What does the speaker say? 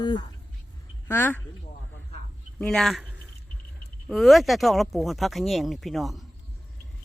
ฮะ นี่นะ เออ ตาทองเราปลูกผักขะแยงนี่พี่น้อง